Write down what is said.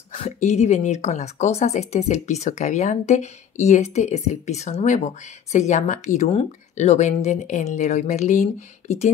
Ir y venir con las cosas. Este es el piso que había antes y este es el piso nuevo. Se llama Irún, lo venden en Leroy Merlin y tiene